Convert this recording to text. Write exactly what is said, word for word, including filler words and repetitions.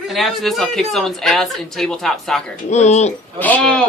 And after this, I'll kick someone's ass in tabletop soccer. Mm. Oh!